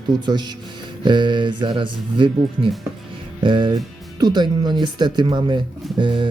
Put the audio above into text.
Tu coś zaraz wybuchnie. Tutaj no niestety mamy